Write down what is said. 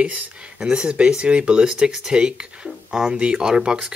And this is basically Ballistix's take on the OtterBox